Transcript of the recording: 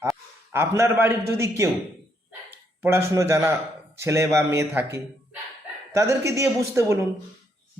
আপনার বাড়ির যদি কেউ পড়াশুনো জানা ছেলে বা মেয়ে থাকে, তাদেরকে দিয়ে বুঝতে বলুন।